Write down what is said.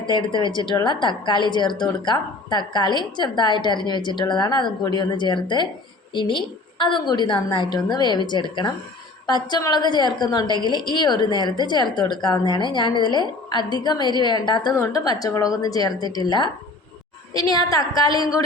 എടുത്ത് വെച്ചിട്ടുള്ള തക്കാളി ചേർത്ത് കൊടുക്കാം. തക്കാളി ചെറുതായിട്ട് അരിഞ്ഞ് വെച്ചിട്ടുള്ളതാണ്, അതും കൂടി ഒന്ന് ചേർത്ത് ഇനി അതും കൂടി നന്നായിട്ടൊന്ന് വേവിച്ചെടുക്കണം. പച്ചമുളക് ചേർക്കുന്നുണ്ടെങ്കിൽ ഈ ഒരു നേരത്ത് ചേർത്ത് കൊടുക്കാവുന്നതാണ്. ഞാനിതിൽ അധികം എരി വേണ്ടാത്തത് കൊണ്ട് പച്ചമുളകൊന്നും ചേർത്തിട്ടില്ല. ഇനി ആ തക്കാളിയും കൂടി